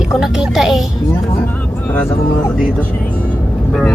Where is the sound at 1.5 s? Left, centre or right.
Left.